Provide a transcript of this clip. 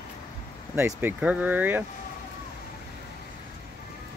Nice big cargo area.